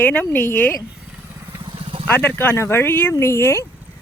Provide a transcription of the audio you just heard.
பயனும் நீயே, அதற்கான வழியும் நீயே.